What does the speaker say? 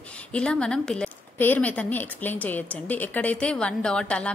ఇలా మనం పిల్లల పేర్ మెథడ్ని ఎక్స్ప్లెయిన్ చేయొచ్చండి. ఎక్కడైతే వన్ డాట్ అలా.